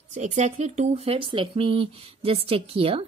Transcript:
So exactly 2 heads. Let me just check here.